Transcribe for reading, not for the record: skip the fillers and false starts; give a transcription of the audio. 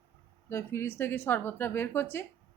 তো ফ্রিজ থেকে শরবতটা বের করছি।